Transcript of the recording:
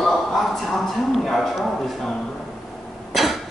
I'm telling you, I tried this time, bro.